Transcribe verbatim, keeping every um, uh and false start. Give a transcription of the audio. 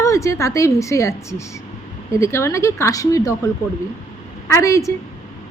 হয়েছে তাতেই ভেসে যাচ্ছিস, এদিকে আবার নাকি কাশ্মীর দখল করবি। আর এই যে।